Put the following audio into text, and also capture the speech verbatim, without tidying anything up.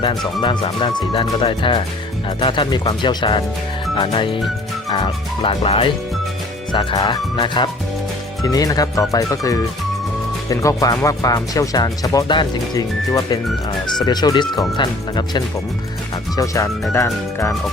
ด้าน สอง ด้าน สาม ด้าน สี่ ด้านก็ได้ถ้าอ่าถ้าท่านมีความเชี่ยวชาญอ่าในอ่าหลากหลาย สาขานะครับ ทีนี้นะครับต่อไปก็คือ เป็นข้อความว่าความเชี่ยวชาญเฉพาะด้านจริง ๆ ที่ว่าเป็นอ่า specialist ของท่านนะครับ เช่นผมอ่าเชี่ยวชาญในด้านการออก